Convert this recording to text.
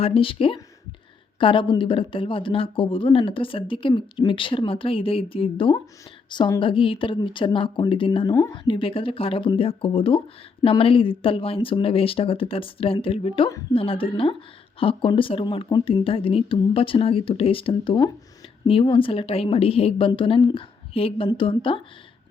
ಗಾರ್ನಿಷ್ಗೆ ಖಾರ ಬೂಂದಿ ಬರುತ್ತೆ ಅಲ್ವ, ಅದನ್ನು ಹಾಕ್ಕೋಬೋದು. ನನ್ನ ಹತ್ರ ಸದ್ಯಕ್ಕೆ ಮಿಕ್ಸರ್ ಮಾತ್ರ ಇದೇ ಇದ್ದಿದ್ದು. ಸೊ ಹಂಗಾಗಿ ಈ ಥರದ ಮಿಕ್ಸರ್ನ ಹಾಕ್ಕೊಂಡಿದ್ದೀನಿ ನಾನು. ನೀವು ಬೇಕಾದರೆ ಖಾರ ಬೂಂದಿ ಹಾಕ್ಕೋಬೋದು. ನಮ್ಮನೇಲಿ ಇದಿತ್ತಲ್ವ, ಇನ್ನು ಸುಮ್ಮನೆ ವೇಸ್ಟ್ ಆಗುತ್ತೆ ತರಿಸಿದ್ರೆ ಅಂತೇಳ್ಬಿಟ್ಟು ನಾನು ಅದನ್ನು ಹಾಕ್ಕೊಂಡು ಸರ್ವ್ ಮಾಡ್ಕೊಂಡು ತಿಂತಾಯಿದ್ದೀನಿ. ತುಂಬ ಚೆನ್ನಾಗಿತ್ತು ಟೇಸ್ಟ್ ಅಂತೂ. ನೀವು ಒಂದು ಸಲ ಟ್ರೈ ಮಾಡಿ, ಹೇಗೆ ಬಂತು ಅಂತ.